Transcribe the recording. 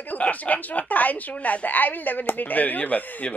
કે ઉત્કર્ષબેન, શું થાય ને શું ના થાય. I will definitely tell you.